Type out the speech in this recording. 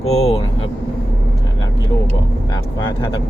โก้นะครับ หลักกิโลบอกตากฟ้าท่าตะ